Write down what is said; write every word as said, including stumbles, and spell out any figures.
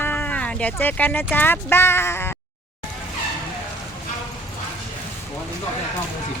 เดี๋ยวเจอกันนะจ๊ะ บาย วันนี้รอบแรกเก้าโมงสิบ